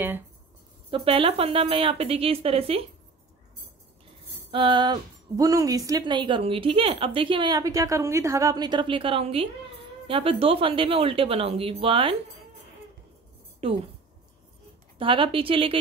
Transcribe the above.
तो पहला फंदा मैं यहाँ पे देखिए इस तरह से बुनूंगी, स्लिप नहीं करूंगी, ठीक है। अब देखिए मैं यहाँ पे क्या करूंगी, धागा अपनी तरफ लेकर आऊंगी, यहाँ पे दो फंदे में उल्टे बनाऊंगी, 1 2, धागा पीछे लेके।